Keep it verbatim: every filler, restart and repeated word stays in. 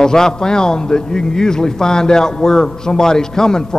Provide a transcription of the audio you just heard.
I found that you can usually find out where somebody's coming from.